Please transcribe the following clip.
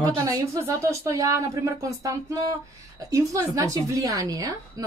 На инфлуенс, затоа што ја, на пример, константно, инфлуенс значи влијание, на